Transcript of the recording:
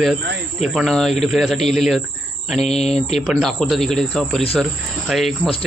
आहेत, ते पण इकडे फिरायसाठी गेलेले आहेत आणि ते पण दाखवतात इकडेचा परिसर. हा एक मस्त.